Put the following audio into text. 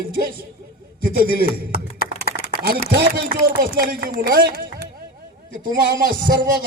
Benches तिथे दिले आणि त्या बेंचवर बसणारी जी मुलं आहेत, ती तुम्हा आम्हा सर्व.